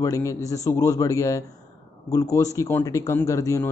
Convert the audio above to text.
बढ़ेंगे, जैसे सुक्रोज बढ़ गया है, ग्लूकोज की क्वांटिटी कम कर दी उन्होंने।